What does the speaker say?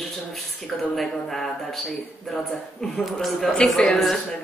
Życzymy wszystkiego dobrego na dalszej drodze rozwoju Dziękujemy. muzycznego.